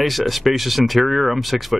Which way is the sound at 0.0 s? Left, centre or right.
Centre.